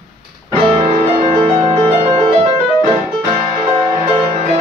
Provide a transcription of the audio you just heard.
(no speech)